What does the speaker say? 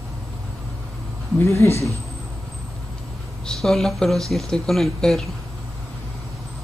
Muy difícil. Sola, pero sí estoy con el perro.